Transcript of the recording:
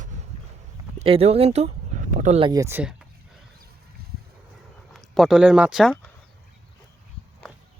এই দিকেও কিন্তু পটল লাগিয়েছে, পটলের মাচা।